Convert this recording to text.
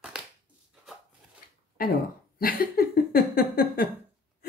Alors.